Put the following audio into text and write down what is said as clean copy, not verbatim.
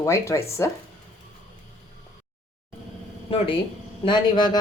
White rice. ನೋಡಿ, ನಾನಿವಾಗ.